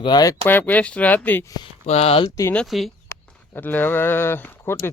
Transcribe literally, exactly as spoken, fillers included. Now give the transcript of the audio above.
તો આ એક પાઇપ એક્સ્ટ્રા હતી, પણ આ હલતી નથી, એટલે હવે ખોટી.